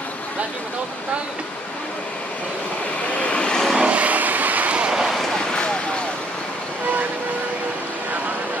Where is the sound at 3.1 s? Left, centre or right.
Left.